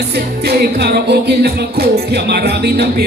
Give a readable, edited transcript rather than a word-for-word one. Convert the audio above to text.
City, karaoke lang ang kopya. Marami ng